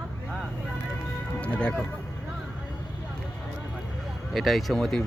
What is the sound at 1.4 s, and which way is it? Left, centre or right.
Speech, centre.